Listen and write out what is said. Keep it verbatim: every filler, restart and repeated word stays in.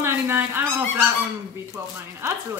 ninety-nine. I don't know if that one would be twelve ninety-nine. That's really